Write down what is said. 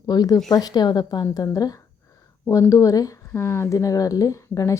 ಇದು ಫಸ್ಟ್ ಯಾವುದಪ್ಪ ಅಂತಂದ್ರೆ 1.5 ದಿನಗಳಲ್ಲಿ ಗಣೇಶ.